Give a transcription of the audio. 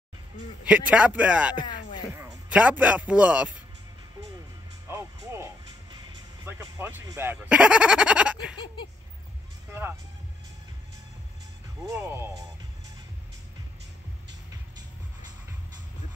Hit, tap that. Tap that fluff. Oh, cool. It's like a punching bag or something. Cool.